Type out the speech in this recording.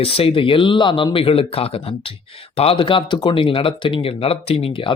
செய்த எல்லா நன்மைகளுக்காக நன்றி. பாதுகாத்து கொண்டு நீங்கள் நடத்தினீங்க.